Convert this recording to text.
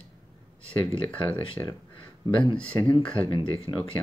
Sevgili kardeşlerim, ben senin kalbindekini okuyan